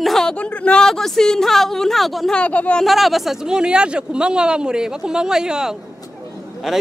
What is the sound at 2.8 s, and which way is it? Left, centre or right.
A man's voice, centre.